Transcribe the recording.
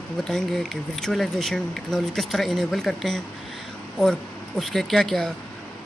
बताएंगे कि virtualization technology किस तरह इनेबल करते हैं और उसके क्या क्या।